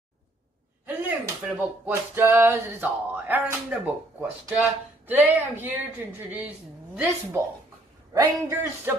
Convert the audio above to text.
Hello, fellow Book Questers, it is I, Aaron the Book Quester. Today I'm here to introduce this book, Rangers of